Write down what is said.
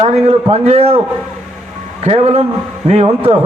ప్లానింగ్లు పనిచేయవు. కేవలం నీ వంతు.